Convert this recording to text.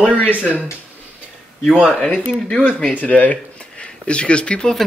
Only reason you want anything to do with me today is because people have been